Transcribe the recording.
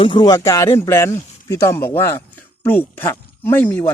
วนครัวการ์เด้นแปลนพี่ต้อมบอกว่าปลูกผักไม่มีวัน